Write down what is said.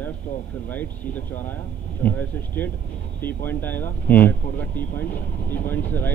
Left और फिर right, सीधे चौराहा, चौराहे से straight T point आएगा, रेड फोर्ट का T point, T point से राइट।